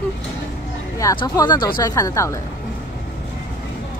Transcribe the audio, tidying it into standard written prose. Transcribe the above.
呀，从货站走出来看得到了。